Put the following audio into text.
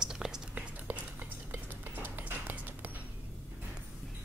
Stop, stop, stop, stop, stop, stop, stop, stop, stop.